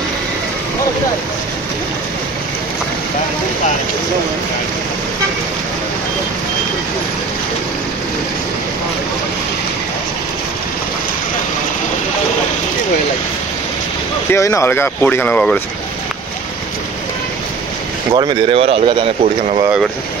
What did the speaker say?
के होइन, हल्का पौडी खेल्न गएको रहेछ। गर्मी धेरै भएर हल्का जाने पौडी खेल्न गएको रहेछ।